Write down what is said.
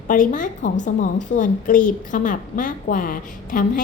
ปริมาตรของสมองส่วนกลีบขมับมากกว่าทำให้